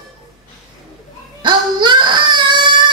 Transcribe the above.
Allah.